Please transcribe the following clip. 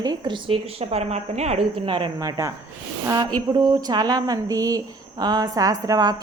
శ్రీకృష్ణ పరమాత్మనే అడుగుతున్నారనమాట. ఇప్పుడు చాలామంది శాస్త్రవాక్య.